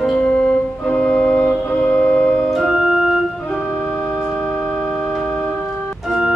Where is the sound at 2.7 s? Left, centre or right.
Centre.